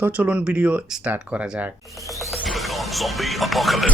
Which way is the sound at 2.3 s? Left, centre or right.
Centre.